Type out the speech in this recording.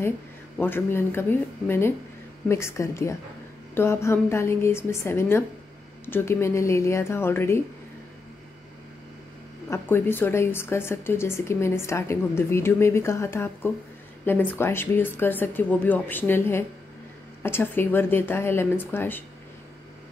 है वाटरमेलन का भी मैंने मिक्स कर दिया। तो अब हम डालेंगे इसमें 7 अप, जो कि मैंने ले लिया था ऑलरेडी। आप कोई भी सोडा यूज़ कर सकते हो, जैसे कि मैंने starting of the video में भी कहा था आपको। लेमन स्क्वैश भी यूज़ कर सकते हो, वो भी ऑप्शनल है, अच्छा फ्लेवर देता है लेमन स्क्वैश।